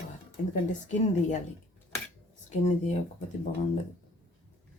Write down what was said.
ఎందుకంటే స్కిన్ తీయాలి, స్కిన్ తీయకపోతే బాగుండదు.